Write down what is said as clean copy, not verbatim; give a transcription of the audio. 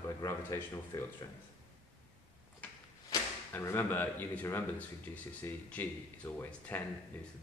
By gravitational field strength. And remember, you need to remember this for GCSE, G is always 10 newtons.